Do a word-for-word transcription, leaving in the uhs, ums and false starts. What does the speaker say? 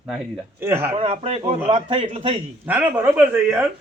નાખી દીધા. એ હા. પણ આપણે એક વખત વાત થઈ એટલે થઈ ગઈ. ના ના, બરોબર છે યાર.